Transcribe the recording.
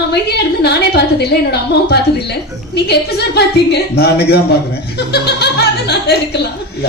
அமைதியா இருந்து நானே பார்த்ததில்லை, என்னோட அம்மாவும் பார்த்ததில்லை. நீங்க எப்ப சார் பாத்தீங்க? நான் அன்னைக்கு தான் பார்க்குறேன். அதனால இருக்கலாம். இல்லை.